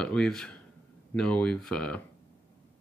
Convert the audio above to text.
We've